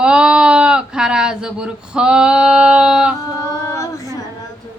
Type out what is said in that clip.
খারা জবর খ।